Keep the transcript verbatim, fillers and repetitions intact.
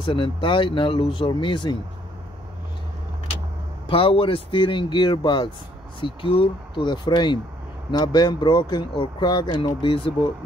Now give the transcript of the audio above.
And tight, not loose or missing. Power steering gearbox, secure to the frame, not bent, broken or cracked, and no visible.